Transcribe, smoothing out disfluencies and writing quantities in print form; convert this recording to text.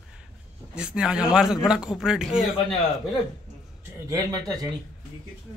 जिसने आज हमारे साथ बड़ा कोऑपरेट किया।